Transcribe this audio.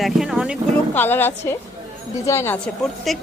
দেখেন অনেকগুলো কালার আছে, ডিজাইন আছে। প্রত্যেক।